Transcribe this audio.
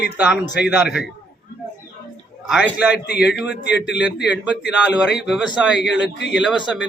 தானம் செய்தார்கள். 1978 84 வரை விவசாயிகளுக்கு இலவச.